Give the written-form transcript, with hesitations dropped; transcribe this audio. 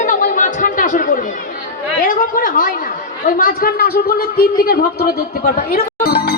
না, ওই মাঝখানটা আসর করবে, এরকম করে হয় না। ওই মাঝখানটা আসর করলে তিন দিকের ভক্তরা দেখতে পারবে। এরকম।